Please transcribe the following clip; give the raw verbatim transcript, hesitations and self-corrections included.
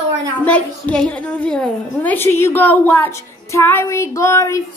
Make yeah, he not doing the video right now. But make sure you go watch Tyree Gory.